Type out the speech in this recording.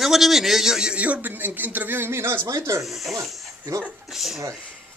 What do you mean? You've been interviewing me. Now it's my turn. Come on. You know? All right.